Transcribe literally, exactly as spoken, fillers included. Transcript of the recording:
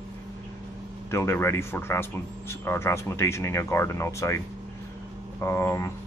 till they're ready for transplant, uh, transplantation in your garden outside. Um,